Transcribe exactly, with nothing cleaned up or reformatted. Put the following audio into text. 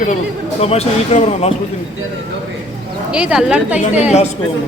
ತಮಾಷೆ, ಈ ಕಡೆ ಬರೋಣ, ಲಾಸ್ಟ್ ಬರ್ತೀನಿ. ಏ, ಇದು ಅಲ್ಲಾಡ್ತೈತೆ. ಲಾಸ್ಟ್.